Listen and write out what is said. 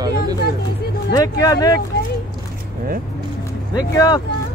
Nick, क्या निक? हैं? निक क्या?